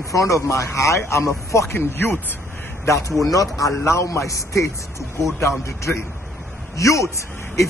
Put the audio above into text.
Front of my eye, I'm a fucking youth that will not allow my state to go down the drain. Youth, if